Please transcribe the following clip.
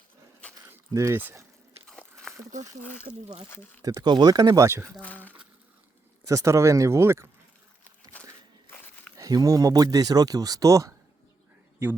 Дивися. Я такого що вулика не бачив. Ти такого вулика не бачив? Да. Це старовинний вулик. Йому, мабуть, десь років 100. І в